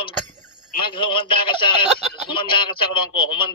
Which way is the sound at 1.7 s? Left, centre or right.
Centre.